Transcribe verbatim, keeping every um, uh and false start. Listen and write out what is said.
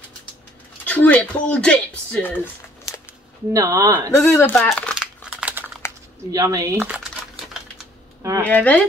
Triple Dipsters. Nice. Look at the back. Yummy. All right. Yeah,